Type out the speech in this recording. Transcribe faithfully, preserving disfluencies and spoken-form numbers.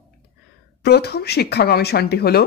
প্রথম শিক্ষা কমিশনটি হল।